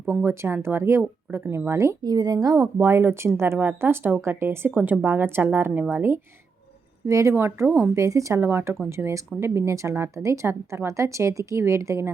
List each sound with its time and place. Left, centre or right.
0.1 s a woman's voice: right
2.0 s speech: right
2.7 s a woman's voice: right
4.7 s speech: centre
5.0 s a woman's voice: right
7.0 s a woman's voice: right
8.4 s a woman's voice: right